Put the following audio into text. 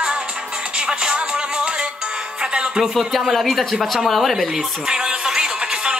Ci facciamo l'amore, fratello. Non fottiamo la vita, ci facciamo l'amore, bellissimo. Io sorrido perché sono.